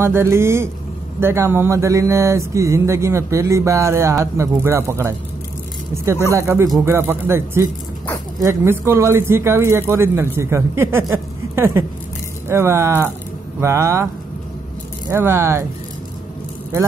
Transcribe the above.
मोहम्मद अली देखा, मोहम्मद अली ने इसकी जिंदगी में पहली बार ये हाथ में घुघरा पकड़ा है। इसके पहला कभी घुघरा पकड़ा, छींक एक मिस कॉल वाली छींक आई, एक ओरिजिनल छींक आई। ए वाह वाह, ए भाई। पहला।